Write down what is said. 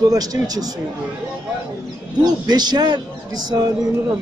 Dolaştığım için söylüyorum. Bu beşer Risale-i Nur'a.